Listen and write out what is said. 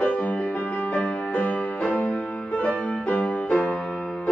(no speech)